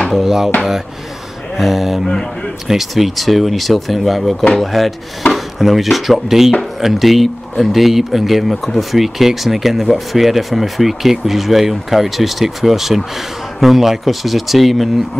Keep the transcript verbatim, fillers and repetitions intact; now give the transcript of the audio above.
Ball out there, um, and it's three two, and you still think, right, we're a goal ahead, and then we just drop deep and deep and deep and gave them a couple of free kicks, and again they've got a free header from a free kick, which is very uncharacteristic for us and unlike us as a team. And.